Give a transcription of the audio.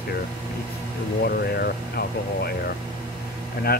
Here, each water, air, alcohol, air. And